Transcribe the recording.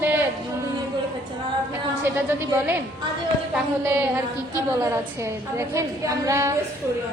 এখন সেটা যদি বলেন তাহলে আর কি কি বলার আছে। দেখেন আমরা।